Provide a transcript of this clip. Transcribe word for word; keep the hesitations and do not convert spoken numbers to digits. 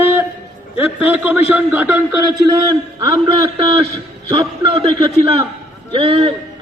এ pay commission গঠন করেছিলেন, আমরা একটা স্বপ্ন দেখেছিলাম যে।